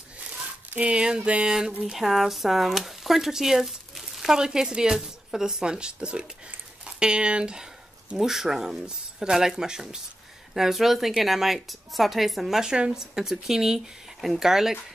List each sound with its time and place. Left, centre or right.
0.7 s speech: right
1.8 s speech: centre
8.2 s a woman's voice: centre